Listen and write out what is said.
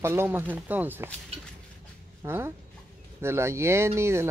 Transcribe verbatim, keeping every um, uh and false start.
Palomas entonces. ¿Ah? De la Jenny, de la